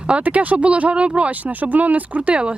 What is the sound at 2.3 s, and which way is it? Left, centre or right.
Speech, right.